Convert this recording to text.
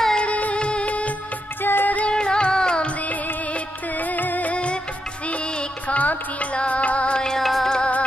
चरणामृत सीखा पिलाया।